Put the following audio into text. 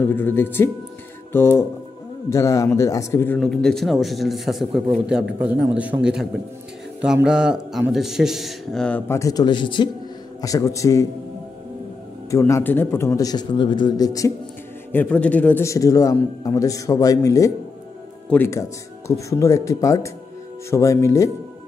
ভিডিওটি দেখছি। তো যারা আমাদের আজকে ভিডিও নতুন দেখছেন, অবশ্যই চ্যানেলটি সাবস্ক্রাইব করে পরবর্তী আপডেট পাওয়ার জন্য আমাদের সঙ্গে থাকবেন। তো আমরা আমাদের শেষ পাঠে চলে এসেছি। আশা করছি কেউ না টেনে প্রথমত শেষ পর্যন্ত ভিডিওটি দেখছি। এরপরে যেটি রয়েছে সেটি হলো আমাদের সবাই মিলে করি কাজ। খুব সুন্দর একটি পাঠ, সবাই মিলে।